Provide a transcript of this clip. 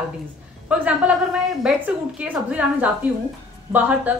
For example, अगर मैं bed से उठ के सब्जी लाने जाती हूँ बाहर तक।